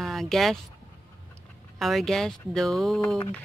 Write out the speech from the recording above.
Guest, our guest dog.